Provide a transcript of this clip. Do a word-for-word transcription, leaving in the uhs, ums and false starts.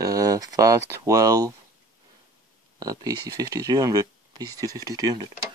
Uh, five twelve, uh, P C fifty-three hundred, P C two fifty three hundred.